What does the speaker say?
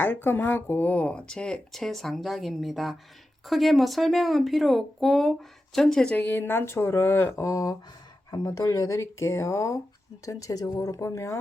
깔끔하고 최상작입니다. 크게 뭐 설명은 필요 없고 전체적인 난초를 한번 돌려드릴게요. 전체적으로 보면.